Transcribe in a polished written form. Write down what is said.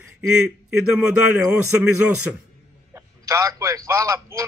i idemo dalje, 8 iz 8. Tako je, hvala puno.